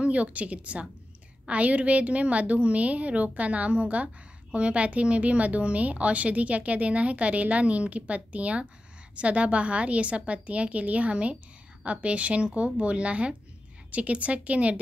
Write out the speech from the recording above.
योग चिकित्सा। आयुर्वेद में मधुमेह रोग का नाम होगा, होम्योपैथी में भी मधुमेह। औषधि क्या क्या देना है? करेला, नीम की पत्तियाँ, सदाबहार, ये सब पत्तियाँ के लिए हमें पेशेंट को बोलना है। चिकित्सक के निर्देश।